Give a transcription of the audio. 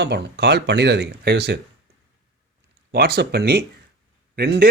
பண்ணணும். கால் பண்ணிடாதீங்க தயவுசெய்து. வாட்ஸ்அப் பண்ணி ரெண்டே.